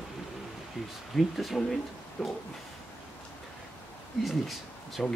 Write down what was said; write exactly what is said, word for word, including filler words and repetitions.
Das Wintersonnenwend, da ist nichts. Sag